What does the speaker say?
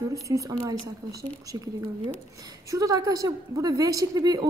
Sinüs analis arkadaşlar bu şekilde görülüyor. Şurada da arkadaşlar burada V şekli bir